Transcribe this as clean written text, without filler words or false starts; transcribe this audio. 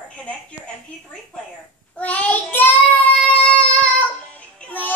Connect your MP3 player. Let go!